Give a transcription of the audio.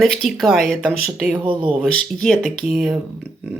втікає, там, що ти його ловиш. Є такі.